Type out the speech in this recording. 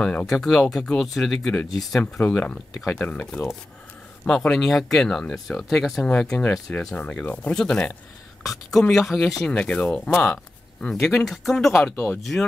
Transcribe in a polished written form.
お客がお客を連れてくる実践プログラムって書いてあるんだけど、まあこれ200円なんですよ。定価1500円ぐらいするやつなんだけど、これちょっとね、書き込みが激しいんだけど、まあ、逆に書き込みとかあると重要。